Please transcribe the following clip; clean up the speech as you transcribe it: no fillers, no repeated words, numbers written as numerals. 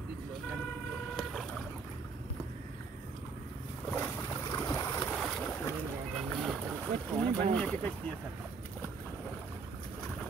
بنی اک کشتی اصل۔